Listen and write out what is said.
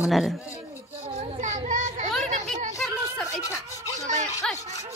आरो।